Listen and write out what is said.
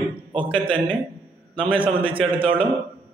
ഒക്കെ തന്നെ നമ്മെ സംബന്ധിച്ചിടത്തോളം.